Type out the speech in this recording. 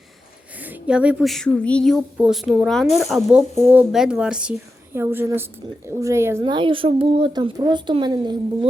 Я випущу відео по SnowRunner або по Bedwars. Я вже знаю, що було, там просто в мене не було.